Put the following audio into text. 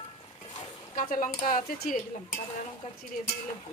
কাঁচা লঙ্কা আছে চিড়ে দিলাম, কাঁচা লঙ্কা চিড়ে দিলে।